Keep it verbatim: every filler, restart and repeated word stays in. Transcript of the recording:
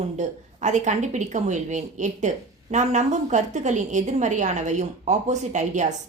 உண்டு. அதை கண்டுபிடிக்க முயல்வேன். எட்டு. நாம் நம்பும் கருத்துக்களின் எதிர்மறையானவையும் ஆப்போசிட் ஐடியாஸ்.